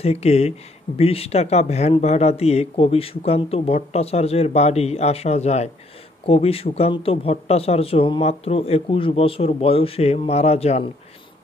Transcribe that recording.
থেকে 20 টাকা ভ্যান ভাড়া দিয়ে কবি সুকান্ত ভট্টাচার্যের বাড়ি আসা যায়। কবি সুকান্ত ভট্টাচার্য মাত্র 21 বছর বয়সে মারা যান।